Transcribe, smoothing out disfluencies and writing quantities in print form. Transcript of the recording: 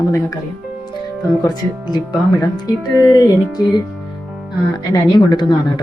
നിങ്ങൾക്കറിയാം. അപ്പോൾ നമുക്ക് കുറച്ച് ലിപ് ബാം ഇടാം. ഇത് എനിക്ക് എന്റെ അനിയൻ കൊണ്ടുതന്നതാണ് കേട്ടോ.